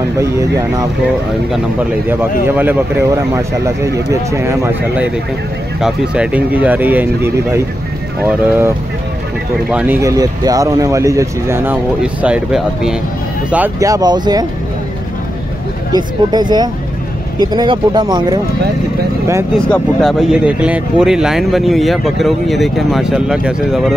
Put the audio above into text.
भाई ये जो है ना आपको इनका नंबर ले दिया। बाकी ये वाले बकरे और हैं माशाल्लाह से, ये भी अच्छे हैं माशाल्लाह। ये देखें काफ़ी सेटिंग की जा रही है इनकी भी भाई। और कुर्बानी के लिए तैयार होने वाली जो चीज़ें हैं ना वो इस साइड पे आती हैं। तो साहब क्या भाव से है, किस पुटे से है, कितने का पुटा मांग रहे हो? 35 का पुटा है भाई। ये देख लें, एक पूरी लाइन बनी हुई है बकरों की। ये देखें माशाल्लाह कैसे ज़बरदस्त।